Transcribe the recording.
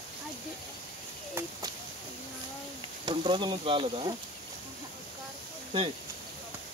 2 రోజుల నుంచి రాలేదా?